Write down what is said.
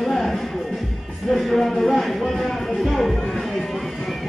Left. Switch around the right. One round, let's go.